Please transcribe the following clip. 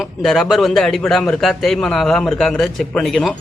இந்த ரப்பர் வந்து அடிபடாமல் இருக்கா, தேய்மானம் ஆகாமல் இருக்காங்கிறத செக் பண்ணிக்கணும்.